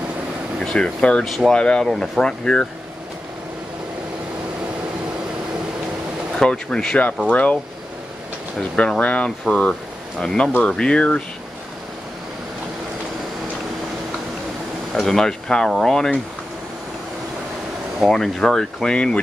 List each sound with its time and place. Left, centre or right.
0.6 s speech: centre
1.2 s speech: centre
1.5 s speech: centre
6.3 s speech: centre
7.2 s speech: left
8.7 s speech: centre
15.0 s speech: centre
18.1 s speech: centre